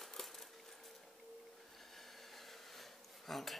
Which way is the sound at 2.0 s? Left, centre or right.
Centre.